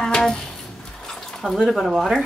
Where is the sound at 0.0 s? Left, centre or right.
Centre.